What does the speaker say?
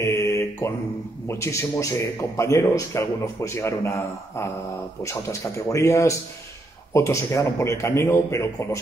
Con muchísimos compañeros que algunos pues llegaron pues a otras categorías, otros se quedaron por el camino, pero con los